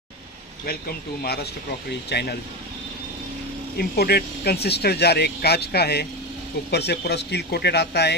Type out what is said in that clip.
Welcome to Maharashtra crockery channel. Imported consister jar एक कांच का है, ऊपर से पूरा स्टील कोटेड आता है।